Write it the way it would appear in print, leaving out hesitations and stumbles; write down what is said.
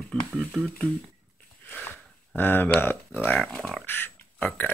About that much. Okay.